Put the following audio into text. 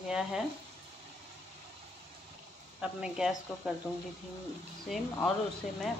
गया है। अब मैं गैस को कर दूंगी धीम सिम और उसे मैं